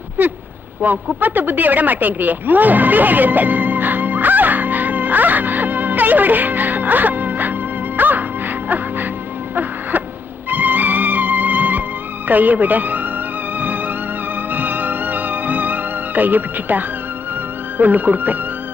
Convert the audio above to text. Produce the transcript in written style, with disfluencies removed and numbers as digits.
உன் குப்பத்து புத்தியை விட மாட்டேங்கிறியே. Behave yourself. கையை விடு. கையை விட. கையை விட்டுட்டா ஒண்ணு கொடுப்பேன்.